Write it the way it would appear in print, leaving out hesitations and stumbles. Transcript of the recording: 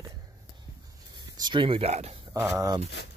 Extremely bad.